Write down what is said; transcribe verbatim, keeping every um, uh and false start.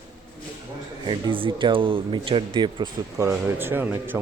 Digital meter দিয়ে প্রস্তুত করা হয়েছে, অনেক।